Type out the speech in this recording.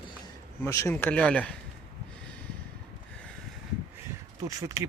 Машинка Ляля. Тут швидкий.